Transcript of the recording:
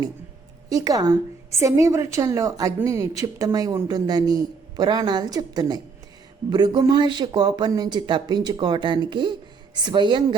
ఇక శమీవృక్షంలో అగ్ని నిక్షిప్తమై ఉంటుందని పురాణాలు చెప్తున్నాయి. భృగు మహర్షి కోపం నుంచి తప్పించుకోవటానికి స్వయంగా.